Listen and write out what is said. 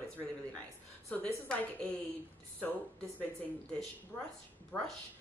It's really, really nice. So this is like a soap dispensing dish brush.